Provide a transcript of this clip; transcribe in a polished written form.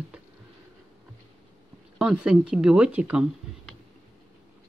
Он с антибиотиком.